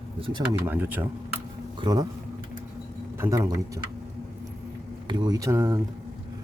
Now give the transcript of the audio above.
승차감이 좀 안 좋죠. 그러나 단단한 건 있죠. 그리고 이 차는